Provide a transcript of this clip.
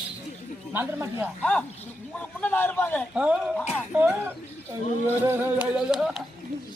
மந்திர மாட்டியா? உங்களுக்கு முன்ன நான் இருப்பாங்க. ஐயோ.